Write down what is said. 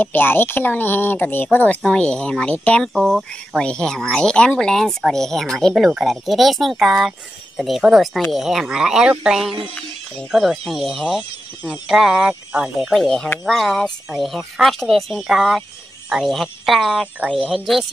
प्यारे खिलौने हैं। तो देखो दोस्तों, ये है हमारी टेम्पो और ये है हमारी एम्बुलेंस और ये है हमारी ब्लू कलर की रेसिंग कार। तो देखो दोस्तों, ये है हमारा एरोप्लेन। तो देखो दोस्तों, ये है ट्रक और देखो ये है बस और ये है fast racing car और ये है ट्रक और ये है जेसीबी।